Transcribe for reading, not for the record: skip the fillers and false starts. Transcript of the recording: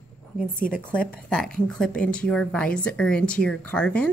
You can see the clip that can clip into your visor or into your Carvin.